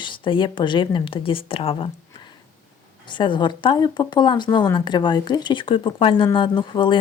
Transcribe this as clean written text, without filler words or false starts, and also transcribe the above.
Стає поживним тоді страва. Все згортаю пополам, знову накриваю кришечкою буквально на одну хвилину.